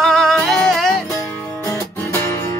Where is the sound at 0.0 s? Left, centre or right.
Centre.